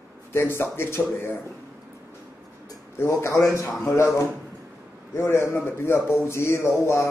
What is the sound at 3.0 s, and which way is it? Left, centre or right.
A man's voice, left.